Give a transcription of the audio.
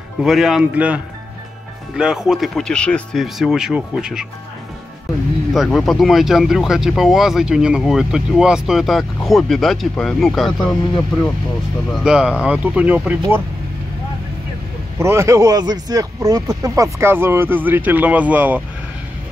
Вариант для охоты, путешествий, всего чего хочешь. Так, вы подумаете, Андрюха типа УАЗы тюнингует, то УАЗ то это хобби, да, типа? Ну как? Это у меня прет просто, да. Да, а тут у него прибор. Про УАЗы всех прут, подсказывают из зрительного зала.